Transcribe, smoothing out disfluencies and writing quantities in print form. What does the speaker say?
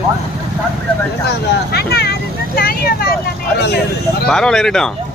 பரவாயில்ல, இருக்கட்டும்.